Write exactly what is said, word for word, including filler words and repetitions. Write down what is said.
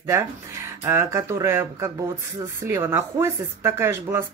Да, которая как бы вот слева находится, если такая же была.